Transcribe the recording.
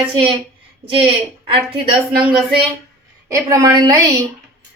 છે, જે 8થી 10 નંગ હશે એ પ્રમાણે લઈ.